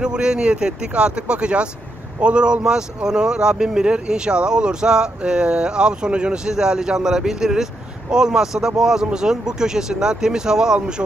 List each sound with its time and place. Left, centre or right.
0.0 s speech: centre